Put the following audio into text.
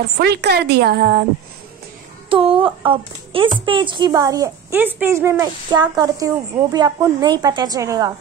Colourful कर दिया है। तो अब इस पेज की बारी है। इस पेज में मैं क्या करती हूँ वो भी आपको नहीं पता चलेगा।